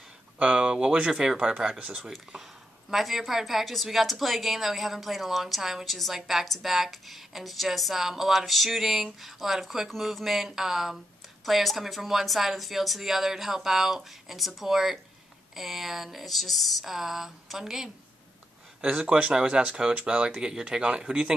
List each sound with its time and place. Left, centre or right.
0.4 s speech: right
2.3 s a woman's voice: centre
18.8 s speech: centre